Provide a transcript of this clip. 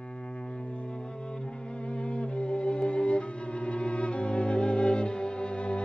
(no speech)